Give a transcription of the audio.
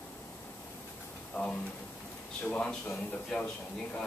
食物安全的标准应该。